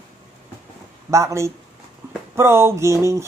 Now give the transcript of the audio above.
Backlit Pro Gaming.